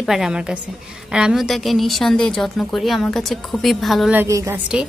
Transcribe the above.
পারে আমার কাছে, আর আমিও তাকে নিঃসন্দেহে যত্ন করি। আমার কাছে খুবই ভালো লাগে এই গাছটি।